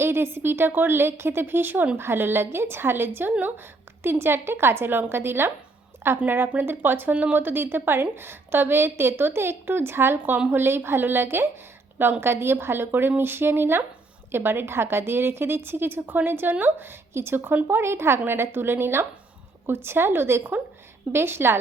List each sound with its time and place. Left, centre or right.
0.0 s a woman's voice: right